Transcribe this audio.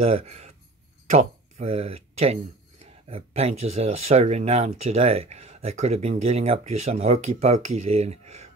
The top 10 painters that are so renowned today. They could have been getting up to some hokey pokey there.